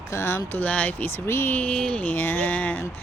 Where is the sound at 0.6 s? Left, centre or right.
Left.